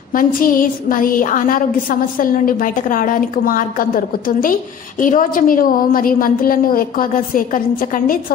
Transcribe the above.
మంచి మరి అనారోగ్య సమస్యల నుండి బయటకు రావడానికి మార్గం దొరుకుతుంది. ఈరోజు మీరు మరి మందులను ఎక్కువగా సేకరించకండి.